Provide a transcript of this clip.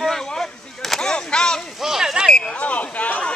Come on, Kyle.